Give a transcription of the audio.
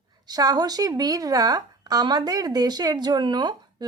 সাহসী বীররা আমাদের দেশের জন্য।